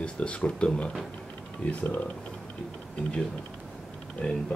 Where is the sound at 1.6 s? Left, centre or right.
Left.